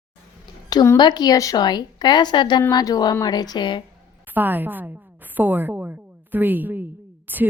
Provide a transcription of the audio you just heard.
ચુંબકીય સોય કયા સાધનમાં જોવા મળે છે? 5, 4, 3, 2.